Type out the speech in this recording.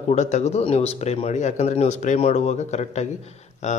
ಕೂಡ ತೆಗೆದು ನೀವು ಸ್ಪ್ರೇ ಮಾಡಿ. ಯಾಕಂದರೆ ನೀವು ಸ್ಪ್ರೇ ಮಾಡುವಾಗ ಕರೆಕ್ಟಾಗಿ.